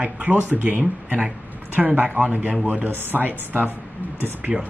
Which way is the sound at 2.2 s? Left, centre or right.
Right.